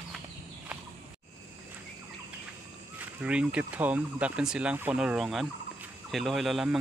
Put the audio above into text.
Ring kethom dak pensi lang pon rong an. Hello, hello alam.